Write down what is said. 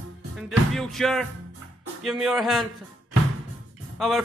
In the future, give me your hand. Our